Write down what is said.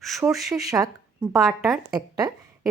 সর্ষে শাক বাটার একটা।